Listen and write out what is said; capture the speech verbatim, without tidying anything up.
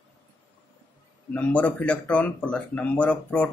Number of electron plus number of proton.